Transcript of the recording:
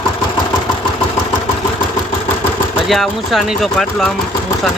હજી આ ઊંચા નીચો પાટલો આમ ઊંચા.